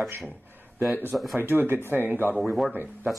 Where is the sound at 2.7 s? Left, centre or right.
Right.